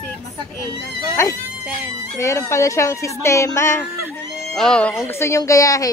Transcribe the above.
6, 8, Ay, 10. Meron pala siyang sistema. Oh, kung gusto niyong gayahin.